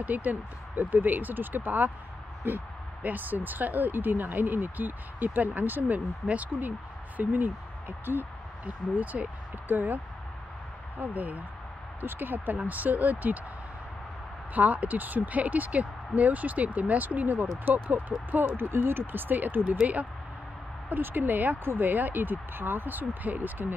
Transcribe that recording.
Det er ikke den bevægelse. Du skal bare være centreret i din egen energi, i balance mellem maskulin, feminin, at give, at modtage, at gøre og være. Du skal have balanceret dit sympatiske nervesystem, det maskuline, hvor du er på, på, på, på, du yder, du præsterer, du leverer. Og du skal lære at kunne være i dit parasympatiske.